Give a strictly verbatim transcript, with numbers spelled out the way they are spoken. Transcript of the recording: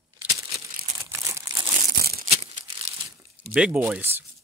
Big boys.